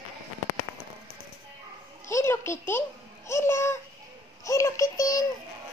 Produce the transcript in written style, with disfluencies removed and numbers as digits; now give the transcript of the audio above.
Hello, kitten. Hello. Hello, kitten.